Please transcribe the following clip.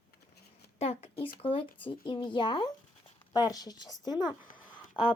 Так, із колекції "Ім'я", перша частина.